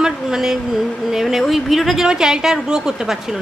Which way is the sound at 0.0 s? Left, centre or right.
Centre.